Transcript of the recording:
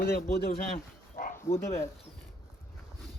Буде вже, буде весело.